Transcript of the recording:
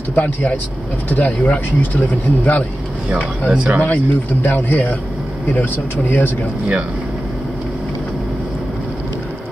The Banteites of today who were actually used to live in Hidden Valley. and Yeah, that's right. the mine moved them down here, you know, sort of 20 years ago. Yeah.